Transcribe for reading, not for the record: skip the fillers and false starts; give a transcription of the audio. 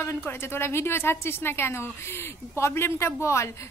Comment করেছে, তোরা video ছাড়ছিস না কেন, প্রবলেমটা বল।